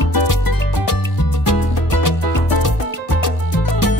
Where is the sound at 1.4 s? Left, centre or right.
Left.